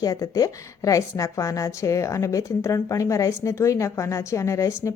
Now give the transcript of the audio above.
હતા તે રાઈસ નાખવાના છે અને 2થી 3 પાણીમાં રાઈસને ધોઈ નાખવાના છે અને રાઈસને.